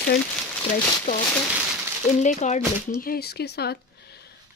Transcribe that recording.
Fresh stock है, इनले card नहीं है इसके साथ।